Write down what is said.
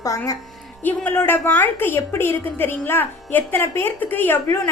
இவங்களோட வாழ்க்கை எப்படி இருக்குன்னு தெரியுங்களா? எத்தனை பேர்த்துக்கு எவ்வளோ